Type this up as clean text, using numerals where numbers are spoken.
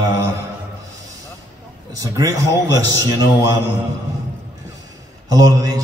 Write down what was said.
It's a great hall, this, you know. A lot of these